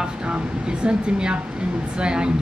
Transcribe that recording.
Haft am jesunt jemoakt un sea